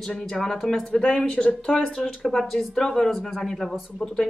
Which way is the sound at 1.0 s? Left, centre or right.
Left.